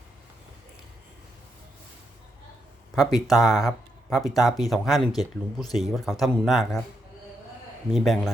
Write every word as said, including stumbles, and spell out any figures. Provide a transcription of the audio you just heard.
พระปิตาครับ พระปิตาปีสองห้าหนึ่งเจ็ดหลวงปู่ศรีวัดเขาถ้ำมูลนาคนะครับ มีแบ่งหลาย